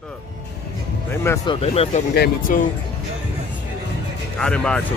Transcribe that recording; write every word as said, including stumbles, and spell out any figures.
They messed up. They messed up and gave me two. I didn't buy two.